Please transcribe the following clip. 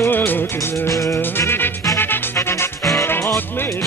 አቅሜ።